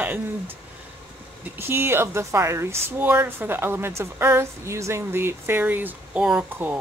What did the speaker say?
And He of the Fiery Sword for the element of earth using the Fairies Oracle.